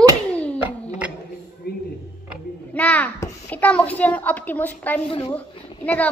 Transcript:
Bumi. Nah, kita unboxing Optimus Prime dulu. Ini adalah